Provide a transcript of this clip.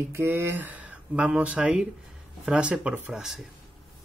Que vamos a ir frase por frase.